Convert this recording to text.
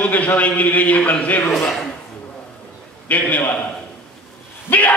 के शरई मिल गई है कल से रोजा देखने वाला। बिला।